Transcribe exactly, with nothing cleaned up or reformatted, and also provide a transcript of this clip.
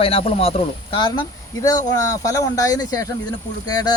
Pineapple മാത്രമേ ഉള്ളൂ. കാരണം ഇത് ഫലം ഉണ്ടായതിന് ശേഷം ഇതിന് പുഴുക്കേട്.